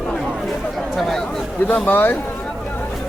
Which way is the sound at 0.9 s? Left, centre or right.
Centre.